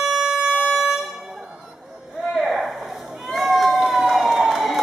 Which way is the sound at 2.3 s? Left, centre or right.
Centre.